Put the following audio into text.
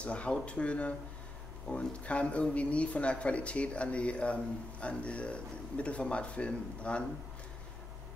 So Hauttöne und kam irgendwie nie von der Qualität an die Mittelformatfilm dran.